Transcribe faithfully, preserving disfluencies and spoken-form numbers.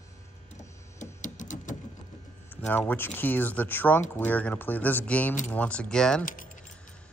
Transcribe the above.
Now, which key is the trunk? We are gonna play this game once again.